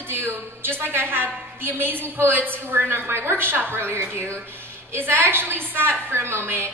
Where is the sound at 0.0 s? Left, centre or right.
Right.